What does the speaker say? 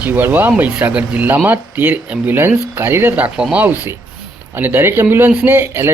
વળવા મહીસાગર જિલ્લામાં 13 એમ્બ્યુલન્સ કાર્યરત રાખવામાં આવશે અને દરેક એમ્બ્યુલન્સને.